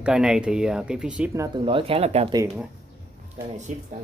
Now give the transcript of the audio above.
Cây này thì cái phí ship nó tương đối khá là cao tiền. Cây này ship.